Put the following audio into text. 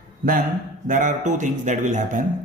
Then there are two things that will happen.